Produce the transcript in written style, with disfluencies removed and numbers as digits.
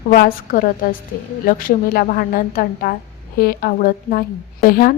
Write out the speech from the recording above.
वास करत असते. लक्ष्मीला भांडण तंटा हे आवडत नाही. ह्या.